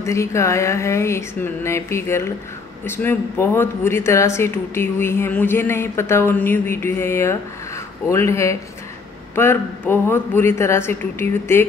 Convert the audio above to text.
चौधरी का आया है इसमें नैपी गर्ल, उसमें बहुत बुरी तरह से टूटी हुई है। मुझे नहीं पता वो न्यू वीडियो है या ओल्ड है, पर बहुत बुरी तरह से टूटी हुई। देख।